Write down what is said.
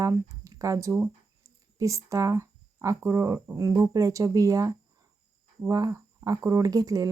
काजू, पिस्ता, अक्रोड, भोपळ्याच्या बिया व अक्रोड घेतलेला.